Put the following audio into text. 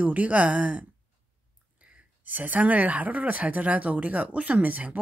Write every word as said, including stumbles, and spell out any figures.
우리가 세상을 하루를 살더라도 우리가 웃으면서 행복.